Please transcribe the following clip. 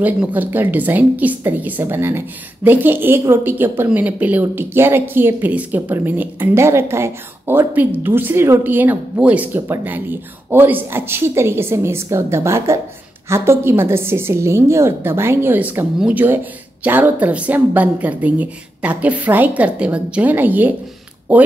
सूरजमुखी का डिज़ाइन किस तरीके से बनाना है। देखें, एक रोटी के ऊपर मैंने पहले वो टिकिया रखी है, फिर इसके ऊपर मैंने अंडा रखा है और फिर दूसरी रोटी है ना वो इसके ऊपर डाली है। और इस अच्छी तरीके से मैं इसका दबाकर हाथों की मदद से इसे लेंगे और दबाएंगे और इसका मुंह जो है चारों तरफ से हम बंद कर देंगे ताकि फ्राई करते वक्त जो है ना ये ऑयल।